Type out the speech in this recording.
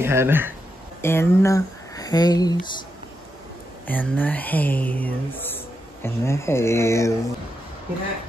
Head. In the haze. In the haze. In the haze.